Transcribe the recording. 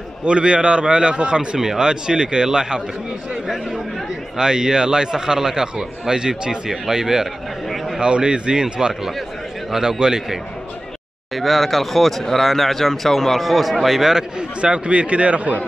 والبيع راه 4500. هذا الشيء اللي كاين. الله يحفظك. هيا الله يسخر لك أخويا، الله يجيب التيسير، الله يبارك. حاولي زين تبارك الله، هذا هو اللي كاين. الله يبارك الخوت، راه نعجم تا هما الخوت، الله يبارك. سعب كبير كي داير أخويا؟